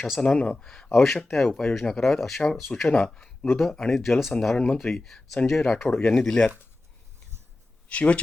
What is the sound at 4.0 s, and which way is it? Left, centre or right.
Speech, centre.